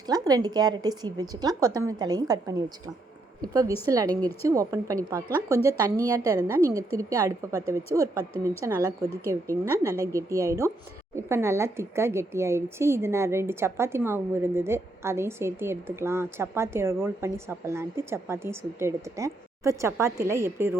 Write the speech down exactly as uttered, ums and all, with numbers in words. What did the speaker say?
ரெண்டு கேரட்டை சீவி வச்சுக்கலாம். கொத்தமல்லி தலையும் கட் பண்ணி வச்சுக்கலாம். இப்போ விசில் அடங்கிருச்சு. ஓப்பன் பண்ணி பார்க்கலாம். கொஞ்சம் தண்ணியாட்டம் இருந்தால் நீங்கள் திருப்பி அடுப்பை பற்ற வச்சு ஒரு பத்து நிமிஷம் நல்லா கொதிக்க விட்டிங்கன்னா நல்லா கெட்டியாயிடும். இப்போ நல்லா திக்காக கெட்டியாயிடுச்சு. இது நான் ரெண்டு சப்பாத்தி மாவு இருந்தது, அதையும் சேர்த்து எடுத்துக்கலாம். சப்பாத்தியை ரோல் பண்ணி சாப்பிட்லான்ட்டு சப்பாத்தியும் சுட்டு எடுத்துட்டேன். இப்போ சப்பாத்தியில் எப்படி ரோல்